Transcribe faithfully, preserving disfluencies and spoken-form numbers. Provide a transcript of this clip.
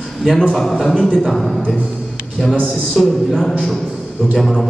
Ne hanno fatte talmente tante che all'assessore al bilancio lo chiamano.